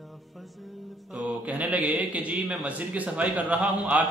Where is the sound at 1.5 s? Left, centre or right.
Right.